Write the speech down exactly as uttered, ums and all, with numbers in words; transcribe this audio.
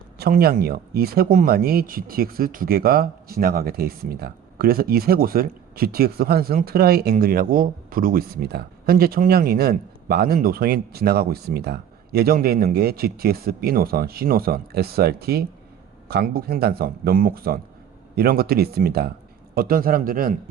청량리역, 이 세 곳만이 지티엑스 두 개가 지나가게 되어 있습니다. 그래서 이 세 곳을 지티엑스 환승 트라이앵글이라고 부르고 있습니다. 현재 청량리는 많은 노선이 지나가고 있습니다. 예정되어 있는 게 지티엑스 B 노선, C 노선, 에스알티, 강북횡단선, 면목선 이런 것들이 있습니다. 어떤 사람들은